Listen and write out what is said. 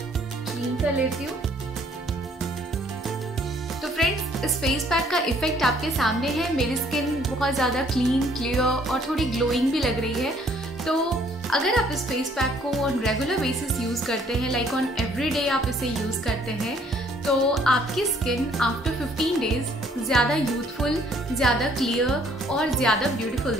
Clean कर लेती हूँ। तो फ्रेंड्स, इस फेस पैक का इफेक्ट आपके सामने है। मेरी स्किन बहुत ज़्यादा क्लीन, क्लियर और थोड़ी ग्लोइंग भी लग रही है। तो अगर आप इस फेस पैक को on regular basis use करते हैं, like on every day आप इसे यूज़ करते हैं, तो आपकी skin after 15 days ज़्यादा यूथफुल, ज़्यादा क्लियर और ज़्यादा ब्यूटीफुल।